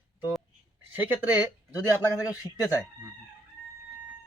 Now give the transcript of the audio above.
তো সেক্ষেত্রে যদি আপনার কাছে কেউ শিখতে চায়,